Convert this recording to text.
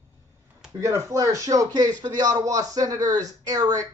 We've got a Flair Showcase for the Ottawa Senators, Erik